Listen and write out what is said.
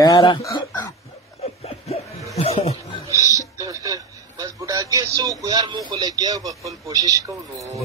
یاره. بس بوډاګي څوک یار، مو خو لګیا به خپل کوشش کوو نو.